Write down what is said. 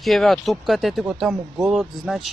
Еве ја топката, ете го таму голот, значи.